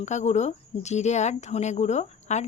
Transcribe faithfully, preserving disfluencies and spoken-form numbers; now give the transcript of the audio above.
লঙ্কা গুঁড়ো, জিরে আর ধনে গুঁড়ো আর।